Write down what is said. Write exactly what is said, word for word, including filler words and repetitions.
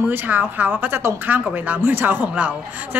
มื้อเช้าเขาก็จะตรงข้ามกับเวลามื้อเช้าของเราฉะ